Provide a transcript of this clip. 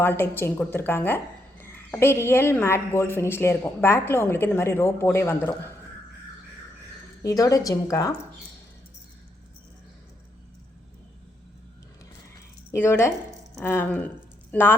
பால் type chain கொடுத்துருக்காங்க. அப்படியே real mat gold ஃபினிஷ்லேயே இருக்கும். பேக்கில் உங்களுக்கு இந்த மாதிரி ரோப்போடே வந்துடும். இதோட ஜிம்கா, இதோட.